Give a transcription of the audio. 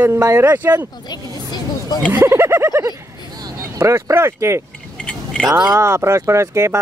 My Russian. On dirait que si je bouge pas. Proš-proški. Da, proš-proški.